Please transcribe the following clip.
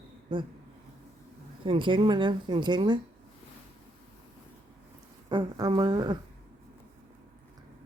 นะ แข็งแข็งมาแล้วแข็งแข็งนะ เอามืออ่ะ